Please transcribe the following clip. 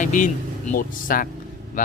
Pin, một sạc.